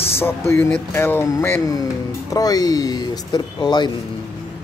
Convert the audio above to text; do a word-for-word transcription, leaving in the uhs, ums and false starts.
Satu unit elemen Troy strip line.